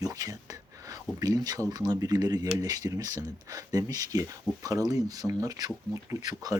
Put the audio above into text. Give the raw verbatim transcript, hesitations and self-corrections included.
Yok et. O bilinçaltına birileri yerleştirmiş senin. Demiş ki bu paralı insanlar çok mutlu, çok.